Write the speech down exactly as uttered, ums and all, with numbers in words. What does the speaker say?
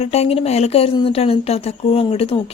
ടാങ്കിന് മേലെ കയറി നിന്നിട്ടാണ് കേട്ടോ തക്കു അങ്ങോട്ട് നോക്കി.